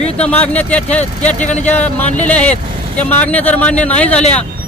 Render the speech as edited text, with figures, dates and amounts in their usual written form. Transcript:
विविध मागण्या त्या ठिकाणी ज्या मांडलेल्या आहेत, त्या मागण्या जर मान्य नाही झाल्या.